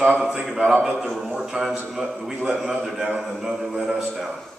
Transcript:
Stop and think about it. I bet there were more times that we let Mother down than Mother let us down.